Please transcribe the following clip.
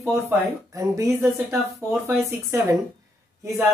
4, 5 and B is the set of 4, 5, 6, 7 is.